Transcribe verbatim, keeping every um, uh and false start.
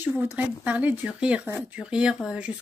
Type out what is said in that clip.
Je voudrais parler du rire, du rire.